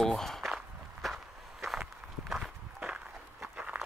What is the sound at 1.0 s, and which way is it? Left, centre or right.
Walk, centre.